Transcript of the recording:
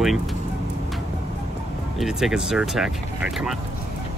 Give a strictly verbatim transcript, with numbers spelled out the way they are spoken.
Need to take a Zyrtec. All right, come on.